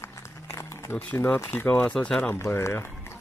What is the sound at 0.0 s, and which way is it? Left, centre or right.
Run, left.